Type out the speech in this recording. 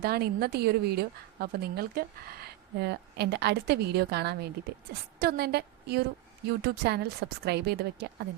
ഇതാണ് ഇന്നത്തെ ഈ ഒരു വീഡിയോ. അപ്പോൾ നിങ്ങൾക്ക് എന്റെ അടുത്ത വീഡിയോ കാണാൻ വേണ്ടിയിട്ട് ജസ്റ്റ് ഒന്ന് എന്റെ ഈ ഒരു YouTube channel subscribe ചെയ്ത് വെക്കുക. അതിന്റെ.